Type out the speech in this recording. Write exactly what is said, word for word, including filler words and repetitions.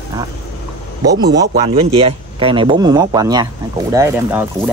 Đó. bốn mươi mốt hoành quý anh chị ơi. Cây này bốn mươi mốt hoành nha. Cụ đế để em đo cụ đế.